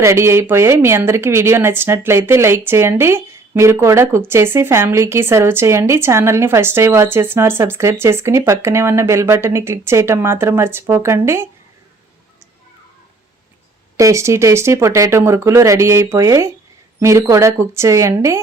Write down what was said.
Ready అయిపోయాయి. మీ అందరికీ video నచ్చినట్లయితే లైక్ చేయండి. మీరు కూడా కుక్ చేసి ఫ్యామిలీకి సర్వ్ చేయండి. ఛానల్ని first time watch చేసిన వారు సబ్స్క్రైబ్ చేసుకుని పక్కనే ఉన్న బెల్ బటన్ని క్లిక్ చేయటం మాత్రం మర్చిపోకండి. Tasty tasty potato మురుకులు రెడీ అయిపోయాయి. మీరు కూడా కుక్ చేయండి.